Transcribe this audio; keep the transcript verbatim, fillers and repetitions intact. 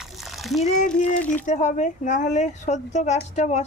ধীরে ধীরে দিতে হবে, নাহলে সদ্য গাছটা বস।